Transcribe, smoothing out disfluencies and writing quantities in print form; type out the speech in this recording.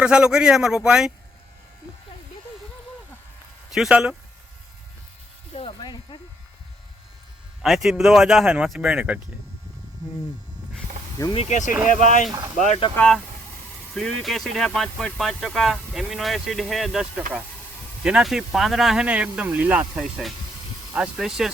ચાલુ કરીએ મારા પપ્પા અહીં. શું ચાલુ? અહીંથી દવા જાહે ને વાંથી બેણે કાઢીએ. હ્યુમિક એસિડ હે ભાઈ 12%, ફ્લુઇક એસિડ હે 5.5%, એમિનો એસિડ હે 10%, જેનાથી પાંદડા હે ને એકદમ લીલા થઈ છે. આ સ્પેશિયલ.